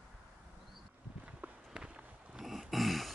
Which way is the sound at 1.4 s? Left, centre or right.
Centre.